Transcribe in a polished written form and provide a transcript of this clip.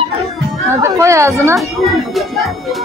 Hadi koy ağzına.